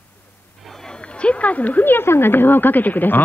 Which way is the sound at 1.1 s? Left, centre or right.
Left.